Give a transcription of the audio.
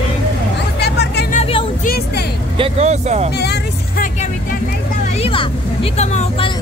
¿Usted por qué no vio un chiste? ¿Qué cosa? Me da risa que mi tía Gladys estaba ahí, va. Y como